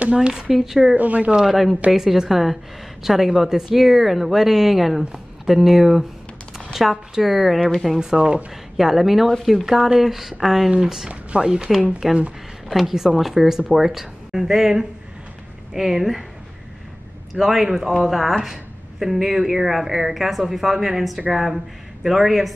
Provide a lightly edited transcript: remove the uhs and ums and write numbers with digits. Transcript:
A nice feature. Oh my god, I'm basically just kind of chatting about this year and the wedding and the new chapter and everything. So yeah, let me know if you got it and what you think, and thank you so much for your support. And then in line with all that, the new era of Erica. So if you follow me on Instagram, you'll already have